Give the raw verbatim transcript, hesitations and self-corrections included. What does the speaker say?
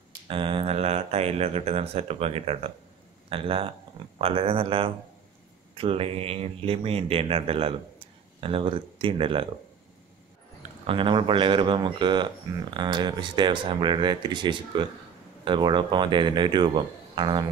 നല്ല ടൈലൊക്കെ ഇട്ട് നല്ല സെറ്റപ്പ് ആക്കിയിട്ടുണ്ട്. നല്ല വളരെ നല്ല ക്ലീൻലി മെയിൻറ്റെയിൻ ഉണ്ട് എല്ലാതും, നല്ല വൃത്തിയുണ്ട് എല്ലാതും. അങ്ങനെ നമ്മൾ പള്ളി കയറുമ്പോൾ നമുക്ക് വിശുദ്ധ ദേവസ്വം പള്ളിയുടെ തിരുശേഷിപ്പ്, അതുപോലൊപ്പം അദ്ദേഹത്തിന്റെ ഒരു രൂപം ആണ് നമുക്ക്.